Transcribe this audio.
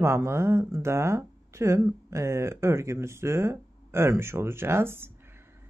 Devamında tüm örgümüzü örmüş olacağız.